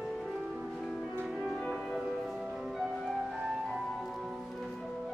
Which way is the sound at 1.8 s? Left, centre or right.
Centre.